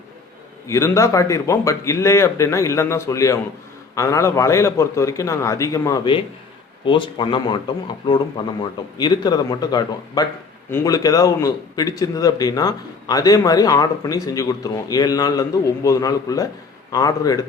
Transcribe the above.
இருந்தால் காட்டியிருப்போம். பட் இல்லை அப்படின்னா இல்லைன்னு தான் சொல்லி ஆகணும். அதனால் வளையலை பொறுத்த வரைக்கும் நாங்கள் அதிகமாகவே போஸ்ட் பண்ண மாட்டோம், அப்லோடும் பண்ண மாட்டோம். இருக்கிறத மட்டும் காட்டுவோம். பட் உங்களுக்கு ஏதாவது ஒன்று பிடிச்சிருந்தது அப்படின்னா அதே மாதிரி ஆர்டர் பண்ணி செஞ்சு கொடுத்துருவோம். 7 நாள்லேருந்து 9 நாளுக்குள்ளே ஆர்டர் எடுத்து.